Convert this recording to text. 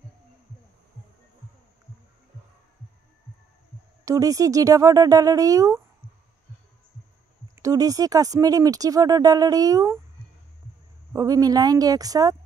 थोड़ी सी जीरा पाउडर डाल रही हूँ, थोड़ी सी कश्मीरी मिर्ची पाउडर डाल रही हूँ, वो भी मिलाएंगे एक साथ।